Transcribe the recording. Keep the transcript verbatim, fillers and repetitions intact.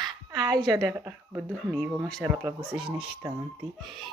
Ai, já deve acabou de dormir, vou mostrar ela pra vocês no instante.